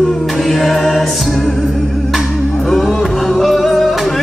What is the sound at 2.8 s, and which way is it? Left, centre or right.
Music, centre.